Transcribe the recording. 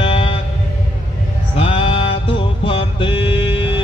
Sādhu bhante.